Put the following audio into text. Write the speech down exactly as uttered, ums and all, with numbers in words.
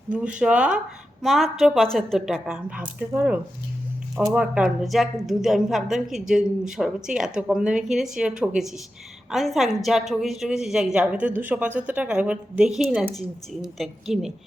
দুশো মাত্র পঁচাত্তর টাকা, ভাবতে পারো? অবাক কাণ্ড। যাক, দুধ আমি ভাবতাম কি যে সবাই বলছে এত কম দামে কিনেছিস আর ঠকেছিস। আমি থাক, যা ঠকেছি ঠকেছি, যাক যাবে তো দুশো পঁচাত্তর টাকা, এবার দেখেই না চিন্তা কিনে।